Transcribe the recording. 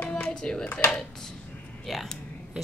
What did I do with it? Yeah.